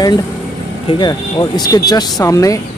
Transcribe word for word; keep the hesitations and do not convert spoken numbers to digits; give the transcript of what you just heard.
ठीक है। और इसके जस्ट सामने।